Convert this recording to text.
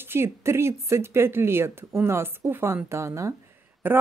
Почти 35 лет у нас у фонтана.